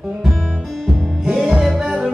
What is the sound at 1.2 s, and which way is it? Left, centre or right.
Music, centre.